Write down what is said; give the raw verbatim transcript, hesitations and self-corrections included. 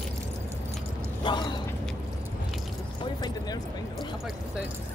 All you find in there is a window. I fixed the set.